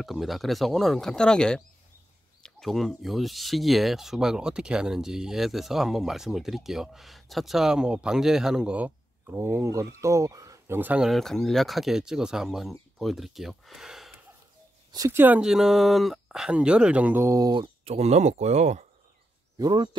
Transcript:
겁니다. 그래서 오늘은 간단하게 조금 요 시기에 수박을 어떻게 해야 되는지에 대해서 한번 말씀을 드릴게요. 차차 뭐 방제하는 거 그런 걸 또 영상을 간략하게 찍어서 한번 보여드릴게요. 식재한 지는 한 열흘 정도 조금 넘었고요. 요럴 때.